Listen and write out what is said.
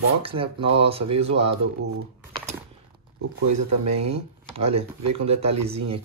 Box, né? Nossa, veio zoado o coisa também, hein? Olha, veio com um detalhezinho.